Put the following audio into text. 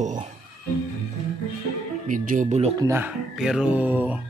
Medyo bulok na, pero.